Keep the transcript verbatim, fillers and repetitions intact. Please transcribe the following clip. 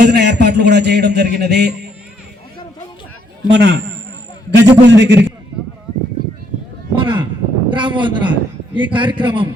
భోజన ఏర్పాట్లు కూడా చేయడం జరిగినది. మన గజపూజ దగ్గరికి మన గ్రామ వందన ఈ కార్యక్రమం.